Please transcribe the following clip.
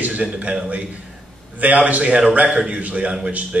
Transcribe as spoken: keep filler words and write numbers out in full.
Independently. They obviously had a record usually on which they.